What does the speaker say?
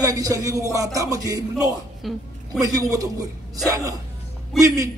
Cake sa cegu vaka Atama kei Noa. Ko mai cegu vata qori. Sega. Women